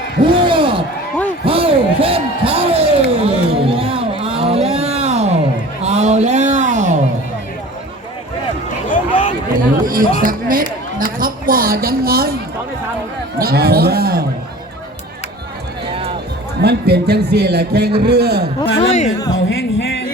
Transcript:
ฮวบเข้าเส้นชัย เอาแล้ว เอาแล้ว เอาแล้ว โอ้อีกสักเม็ดนะครับว่ายังไง เอาแล้ว มันเป็นจังซี่แหละแข่งเรือ มาลำหนึ่งเขาแห้งแห้ง